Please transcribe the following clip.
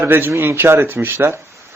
Recmi inkar etmişler.